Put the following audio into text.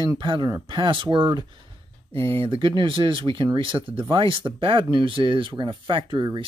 Pattern or password. And the good news is we can reset the device. The bad news is we're going to factory reset.